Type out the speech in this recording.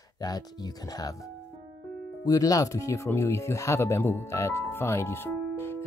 that you can have. We would love to hear from you if you have a bamboo that you find useful.